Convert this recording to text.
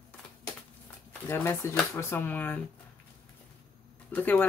That message is for someone. Look at what